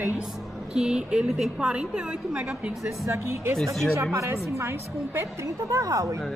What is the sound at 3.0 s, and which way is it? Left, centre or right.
Speech, right.